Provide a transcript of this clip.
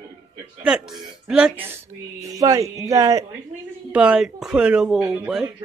Let's fight that by incredible way.